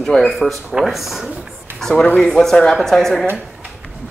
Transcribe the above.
Enjoy our first course. So what's our appetizer here?